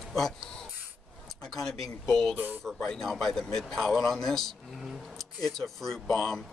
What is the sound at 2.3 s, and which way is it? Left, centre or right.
Speech, right.